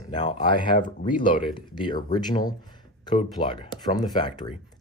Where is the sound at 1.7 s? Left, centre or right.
Centre.